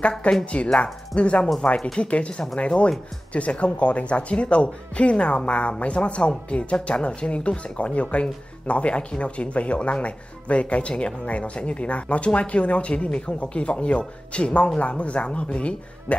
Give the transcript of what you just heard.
Các kênh chỉ là đưa ra một vài cái thiết kế trên sản phẩm này thôi, chứ sẽ không có đánh giá chi tiết đâu. Khi nào mà máy ra mắt xong thì chắc chắn ở trên YouTube sẽ có nhiều kênh nói về iQOO Neo 9, về hiệu năng này, về cái trải nghiệm hàng ngày nó sẽ như thế nào. Nói chung iQOO Neo 9 thì mình không có kỳ vọng nhiều, chỉ mong là mức giá nó hợp lý để.